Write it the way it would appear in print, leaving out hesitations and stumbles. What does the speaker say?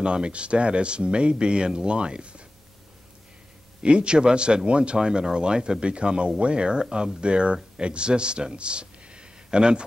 Economic status may be in life. Each of us at one time in our life have become aware of their existence. And